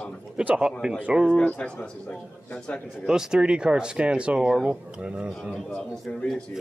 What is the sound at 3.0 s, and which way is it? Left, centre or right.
Speech, centre.